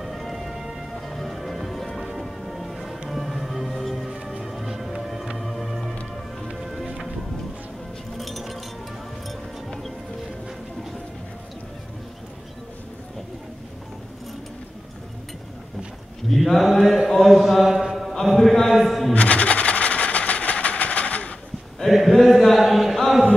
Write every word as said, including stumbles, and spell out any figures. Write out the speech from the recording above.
Witamy orszak afrykański. Ecclesia in Africa.